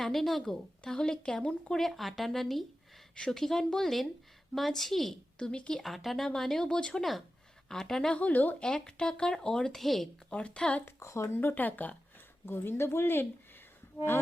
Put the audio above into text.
জানে না গো, তাহলে কেমন করে আটানা নিই? সখীগণ বললেন, মাঝি, তুমি কি আটানা মানেও বোঝো না? আটানা হলো 1 টাকার অর্ধেক, অর্থাৎ খণ্ড টাকা। গোবিন্দ বললেন,